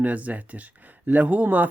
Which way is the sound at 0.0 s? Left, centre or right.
Right.